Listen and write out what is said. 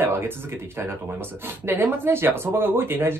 は上げ続けていきたいなと思います。で、年末年始やっぱ相場が動いていない時